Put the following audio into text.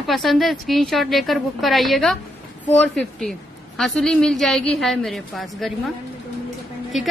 पसंद है स्क्रीनशॉट लेकर बुक कराइएगा। 450 हंसुली मिल जाएगी, है मेरे पास गरिमा, ठीक है।